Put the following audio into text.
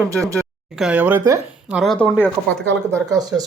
ఇక ఎవరైతే అర్హత ఉండి ఈ యొక్క పథకాలకు దరఖాస్తు.